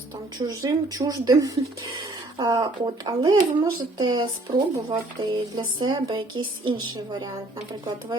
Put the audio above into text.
Там чужим, чуждим. От, але ви можете спробувати для себе якийсь інший варіант. Наприклад,